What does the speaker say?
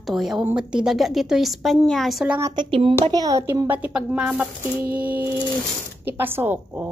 Toy, awan met ti daga ditoy Espanya. Isu lang ate timba ni, oh, timba ti pagmamap ti pasok. Oh.